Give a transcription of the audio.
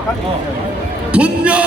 분열.